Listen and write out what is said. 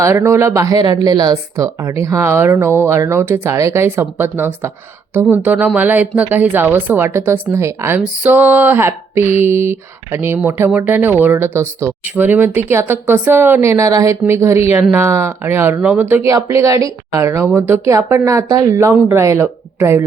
अर्णवला बाहेर आणलेलं असतं आणि हा अर्णवचे चाळे काही संपत नसता. तो म्हणतो ना, मला इथनं काही जावंसं वाटतच नाही, I am so happy, आणि मोठ्या मोठ्याने ओरडत असतो. ईश्वरी म्हणते की आता कसं नेणार आहेत मी घरी यांना? आणि अर्णव म्हणतो की आपली गाडी. अर्णव म्हणतो की आपण ना आता लॉंग ड्राईव्हला.